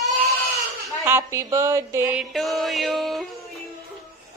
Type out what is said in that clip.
Happy birthday to you.